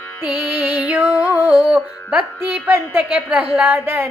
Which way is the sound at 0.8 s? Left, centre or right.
Right.